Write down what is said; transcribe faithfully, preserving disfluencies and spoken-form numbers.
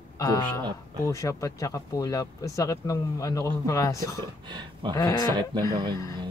Push up. Push up at saka pull up. Sakit ng ano ko, braso. Sakit na naman yan.